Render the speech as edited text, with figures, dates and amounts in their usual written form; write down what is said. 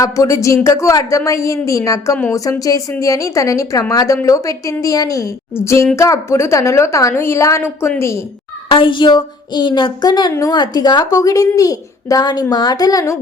అప్పుడు జింకకు అర్థమయ్యింది నక్క మోసం చేసింది అని, తనని ప్రమాదంలో పెట్టింది అని. జింక అప్పుడు తనలో తాను ఇలా అనుకుంది, అయ్యో, ఈ నక్క నన్ను అతిగా పొగిడింది. దాని మాటలను.